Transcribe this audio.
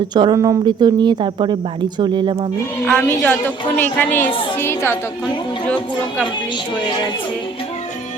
চরণ অমৃত নিয়ে তারপরে বাড়ি চলে এলাম আমি। আমি যতক্ষণ এখানে এসেছি ততক্ষণ পুজো পুরো কমপ্লিট হয়ে গেছে।